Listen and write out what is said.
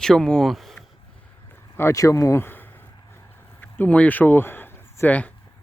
Чому? А чому? Думаю, що це.